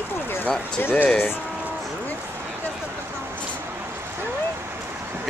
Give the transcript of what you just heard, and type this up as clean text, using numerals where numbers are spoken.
Not today. Really?